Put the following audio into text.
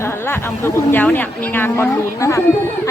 และอำเภอบุ่งเย้าเนี่ยมีงานบอลลูนนะคะ